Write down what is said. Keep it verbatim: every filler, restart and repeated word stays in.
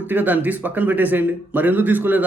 పూర్తిగా దాన్ని తీసి పక్కన పెట్టేసేయండి. మరి ఎందుకు తీసుకోలేదు?